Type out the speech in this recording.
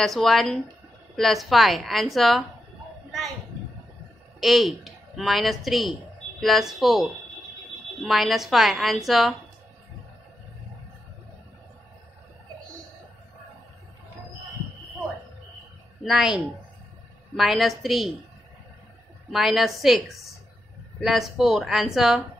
Plus 1 plus 5. Answer? 9. 8 minus 3 plus 4 minus 5. Answer? 3, 4. 9 minus 3 minus 6 plus 4. Answer?